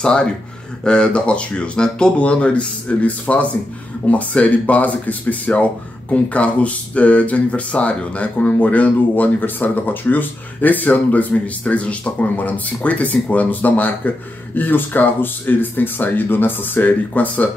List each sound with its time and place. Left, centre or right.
0.0 s speech: centre; by 17.5 s left